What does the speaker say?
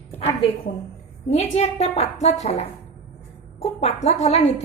আর দেখুন, নিয়েছি একটা পাতলা থালা, খুব পাতলা থালা নিতে।